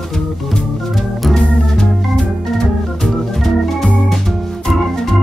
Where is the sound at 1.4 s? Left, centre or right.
Left.